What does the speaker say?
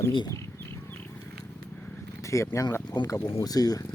มี เทพหยังละผมก็บ่ฮู้ชื่อ